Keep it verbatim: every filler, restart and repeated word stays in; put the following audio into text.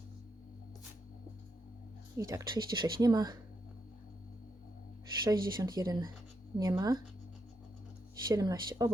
I tak, trzydzieści sześć nie ma. sześćdziesiąt jeden nie ma. siedemnaście obok.